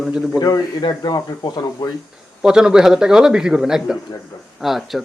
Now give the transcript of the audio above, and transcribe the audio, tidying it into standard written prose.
যদি বলেন। এটা একদম আপনি 95। 95,000 টাকা হলে বিক্রি করবেন একদম। একদম। আচ্ছা।